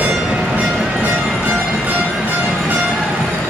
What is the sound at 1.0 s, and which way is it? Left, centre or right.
Music, right.